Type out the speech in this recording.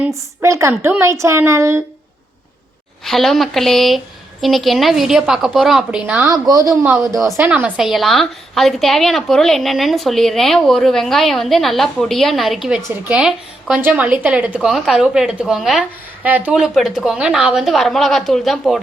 Welcome to my channel. Hello மக்களே, இன்றைக்கி என்ன வீடியோ பார்க்க போகிறோம் அப்படின்னா கோதுமை மாவு தோசை நம்ம செய்யலாம். அதுக்கு தேவையான பொருள் என்னென்னு சொல்லிடுறேன். ஒரு வெங்காயம் வந்து நல்லா பொடியாக நறுக்கி வச்சுருக்கேன். கொஞ்சம் மல்லித்தழை எடுத்துக்கோங்க, கருவேப்பிலை எடுத்துக்கோங்க, தூளுப்பு எடுத்துக்கோங்க. நான் வந்து வரமிளகா தூள் தான் போடுறேன்.